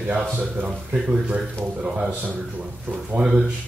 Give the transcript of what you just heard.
The outset that I'm particularly grateful that Ohio Senator George Voinovich